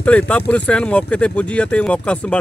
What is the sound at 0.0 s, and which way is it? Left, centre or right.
Speech, centre.